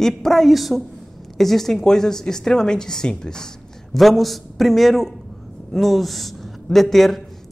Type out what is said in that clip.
E para isso existem coisas extremamente simples. Vamos primeiro nos deter